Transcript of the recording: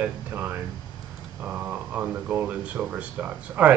Bedtime on the gold and silver stocks. All right.